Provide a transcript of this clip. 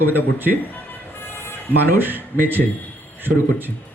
কবিতা পড়ছি, মানুষ মিছিল, শুরু করছি।